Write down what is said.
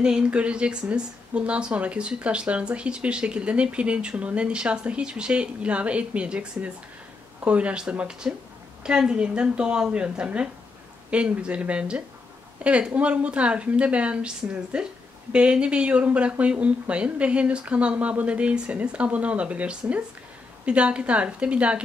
Deneyin, göreceksiniz. Bundan sonraki sütlaçlarınıza hiçbir şekilde ne pirinç unu ne nişasta hiçbir şey ilave etmeyeceksiniz koyulaştırmak için. Kendiliğinden doğal yöntemle en güzeli bence. Evet, umarım bu tarifimi de beğenmişsinizdir. Beğeni ve yorum bırakmayı unutmayın ve henüz kanalıma abone değilseniz abone olabilirsiniz. Bir dahaki tarifte, bir dahaki